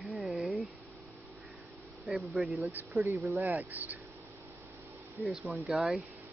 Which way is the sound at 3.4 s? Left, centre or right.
Right.